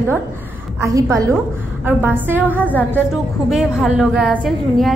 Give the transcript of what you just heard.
আহি পালোঁ আৰু বাছেৰে অহা যাত্ৰাটো খুবেই ভাল লগা আছিল, ধুনীয়া।